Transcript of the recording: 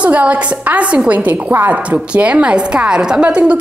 O Galaxy A54, que é mais caro, tá batendo